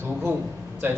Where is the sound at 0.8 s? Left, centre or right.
Right.